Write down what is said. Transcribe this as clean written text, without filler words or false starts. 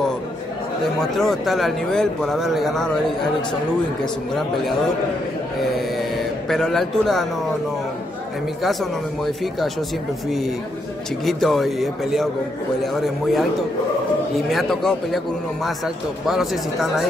Demostró estar al nivel por haberle ganado a Erickson Lubin, que es un gran peleador. Pero la altura no, en mi caso no me modifica. Yo siempre fui chiquito y he peleado con peleadores muy altos y me ha tocado pelear con uno más alto. Bueno, no sé si están ahí.